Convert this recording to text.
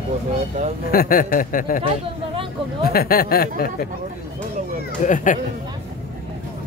Me caigo en barranco, ¿no?